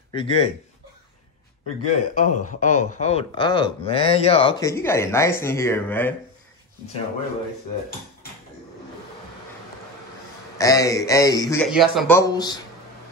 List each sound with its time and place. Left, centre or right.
0.1 s speech: centre
1.8 s speech: centre
10.6 s speech: centre